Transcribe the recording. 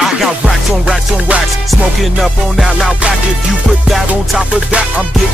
I got racks on racks on racks, smoking up on that loud pack. If you put that on top of that, I'm getting.